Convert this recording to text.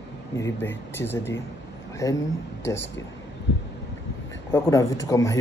Nilibe TZ Learning Desk. Kwa hiyo kuna vitu kama.